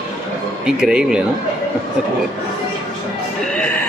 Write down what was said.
Increíble, ¿no?